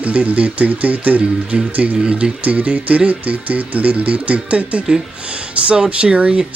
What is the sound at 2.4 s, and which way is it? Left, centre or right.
Speech, right.